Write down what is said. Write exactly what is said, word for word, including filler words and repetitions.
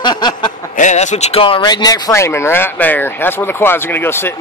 Yeah, that's what you call a redneck framing right there. That's where the quads are gonna go sit.